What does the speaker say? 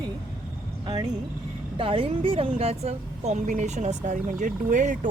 आणि डाळिंबी रंगाचं कॉम्बिनेशन असणारी, म्हणजे डुएल.